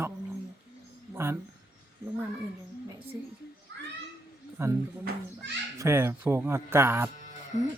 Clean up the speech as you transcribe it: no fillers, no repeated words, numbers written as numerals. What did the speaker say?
บ่มี บ่ อัน ลงมามื้ออื่นจั่งแวะซื้อ อัน ก็บ่มีบัด แพ้ฟองอากาศ